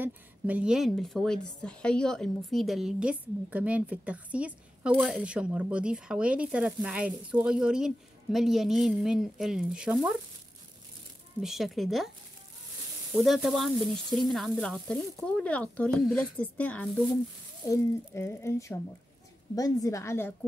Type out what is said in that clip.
مليان بالفوائد الصحية المفيدة للجسم وكمان في التخسيس، هو الشمر. بضيف حوالي 3 معالق صغيرين مليانين من الشمر بالشكل ده، وده طبعا بنشتريه من عند العطارين، كل العطارين بلا استثناء عندهم الشمر. بنزل على.